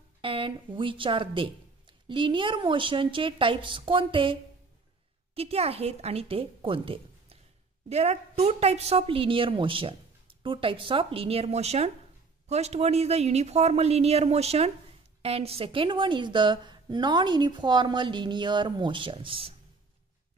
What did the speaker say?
and which are they? Linear मोशनचे types कोणते, किती आहेत आणि ते कोणते? There are two types of linear motion. Two types of linear motion. First one is the uniform linear motion and second one is the non-uniform linear motions.